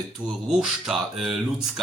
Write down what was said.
Tłuszcza ludzka.